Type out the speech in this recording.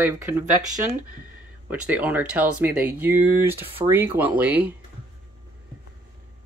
Convection, which the owner tells me they used frequently.